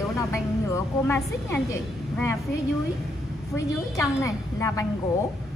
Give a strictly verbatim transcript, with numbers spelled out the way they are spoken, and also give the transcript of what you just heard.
Là bằng nhựa Composite nha anh chị. Và phía dưới phía dưới chân này là bằng gỗ.